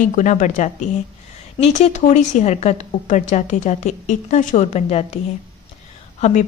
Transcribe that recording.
गुना बढ़ जाती है। नीचे थोड़ी सी हरकत ऊपर जाते जाते इतना शोर बन जाती है। हमें।